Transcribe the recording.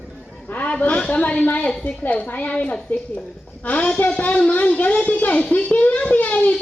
હા, બધું તમારી માએ જ શીખડાવ્યું, અહીંયા આવીને જ શીખી. હા, તે તાર માન ઘરેથી કઈ શીખી નથી આવી.